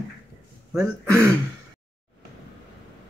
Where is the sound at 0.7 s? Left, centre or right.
Centre.